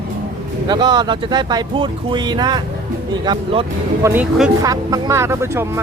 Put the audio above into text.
แล้วก็เราจะได้ไปพูดคุยนะ นี่ครับรถคนนี้คึกคักมากๆท่านผู้ชม。